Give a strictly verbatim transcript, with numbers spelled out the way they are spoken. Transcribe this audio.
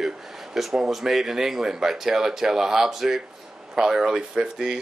This one was made in England by Taylor Taylor Hobsey, probably early fifties.